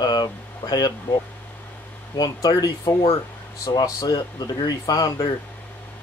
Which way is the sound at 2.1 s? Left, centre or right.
Left.